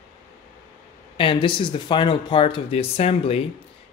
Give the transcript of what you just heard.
And this is the final part of the assembly.